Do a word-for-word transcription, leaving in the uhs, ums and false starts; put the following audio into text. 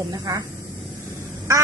นะคะ